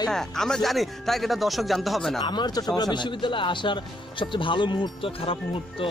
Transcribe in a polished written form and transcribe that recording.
হ্যাঁ, আমরা জানি, তাই এটা দর্শক জানতে হবে না। আমার চট্টগ্রাম বিশ্ববিদ্যালয়ে আসার সবচেয়ে ভালো মুহূর্ত, খারাপ মুহূর্ত।